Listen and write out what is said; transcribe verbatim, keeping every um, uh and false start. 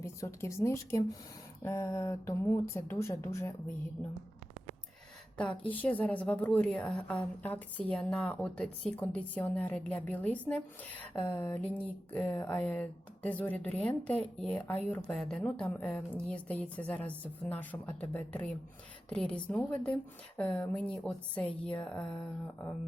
Відсотків знижки, е, тому це дуже-дуже вигідно. Так, і ще зараз в Аврорі акція на от ці кондиціонери для білизни лінійки Tesori d'Oriente і Аюрведи. Ну, там є, здається, зараз в нашому А Т Б три, три різновиди. Мені оцей.